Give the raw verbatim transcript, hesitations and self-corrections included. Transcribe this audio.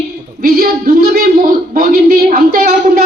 విజయ దుందుబి మో- మోగింది. అంతేకాకుండా.